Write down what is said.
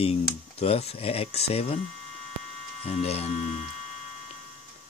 12 AX7, and then.